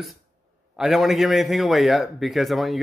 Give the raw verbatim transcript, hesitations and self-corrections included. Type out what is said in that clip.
I don't want to give anything away yet because I want you